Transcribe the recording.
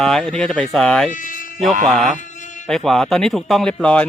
าย อันนี้ก็จะไปซ้าย โยกขวา ไปขวา ตอนนี้ถูกต้องเรียบร้อย